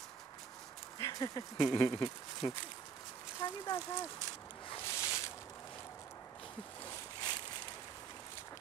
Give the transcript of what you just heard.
삭이다, 삭.